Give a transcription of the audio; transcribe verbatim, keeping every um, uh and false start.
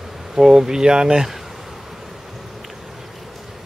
Poobijane.